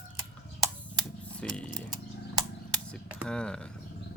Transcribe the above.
14 15